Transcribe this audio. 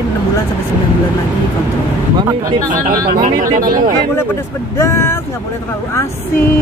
6 bulan sampai 9 bulan lagi kontrol. Mami tips mungkin. Nggak boleh pedas-pedas, nggak boleh terlalu asin.